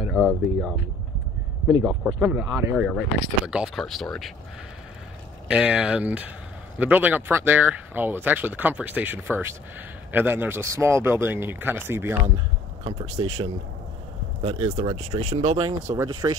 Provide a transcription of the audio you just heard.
Of the mini golf course, kind of an odd area right next to the golf cart storage. And the building up front there, oh, it's actually the comfort station first. And then there's a small building you can kind of see beyond comfort station that is the registration building. So registration.